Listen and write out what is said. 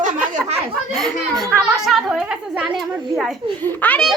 আমার স্বাদ হয়ে গেছে, জানে আমার বিয়ায়। আরে।